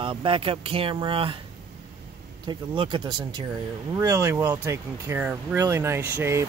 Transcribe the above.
Backup camera. Take a look at this interior. Really well taken care of. Really nice shape.